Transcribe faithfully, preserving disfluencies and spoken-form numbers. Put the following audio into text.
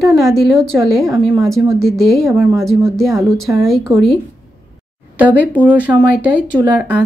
না দিলেও চলে, আমি মাঝে মধ্যে দেই, আবার মাঝে মধ্যে আলু ছাড়াই করি। তবে পুরো সময়টাই চুলার আঁচ।